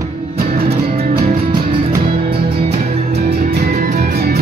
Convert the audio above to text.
(no speech)